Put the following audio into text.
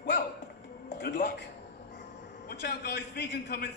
Well, good luck. Watch out, guys, vegan coming.